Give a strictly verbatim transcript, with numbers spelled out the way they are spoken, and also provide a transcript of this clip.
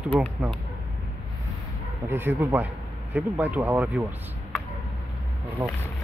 To go now. Okay, say goodbye. Say goodbye to our viewers. Or not.